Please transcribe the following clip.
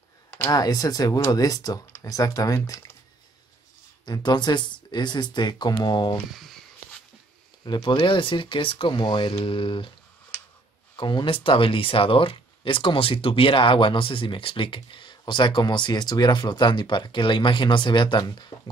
Ah, es el seguro de esto, exactamente. Entonces es este como, le podría decir que es como un estabilizador. Es como si tuviera agua, no sé si me explique. O sea, como si estuviera flotando y para que la imagen no se vea tan